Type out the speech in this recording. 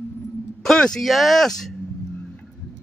Pussy ass.